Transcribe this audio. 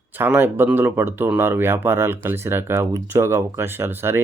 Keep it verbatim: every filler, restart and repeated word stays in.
చాలా ఇబ్బందులు పడుతూ ఉన్నారు. వ్యాపారాలు కలిసిరాక, ఉద్యోగ అవకాశాలు సరే.